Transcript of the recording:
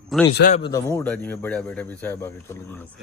نہیں، صاحب دا موڈ ہے جیویں بݨیا ٻیٹھے بھئی صاحب آکھے چلو جلو۔